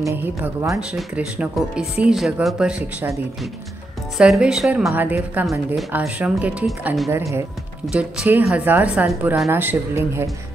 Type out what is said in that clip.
ने ही भगवान श्री कृष्ण को इसी जगह पर शिक्षा दी थी। सर्वेश्वर महादेव का मंदिर आश्रम के ठीक अंदर है, जो 6000 साल पुराना शिवलिंग है।